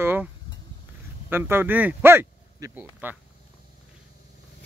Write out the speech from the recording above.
Oh. Lantaw ni. Hoy! Di puta.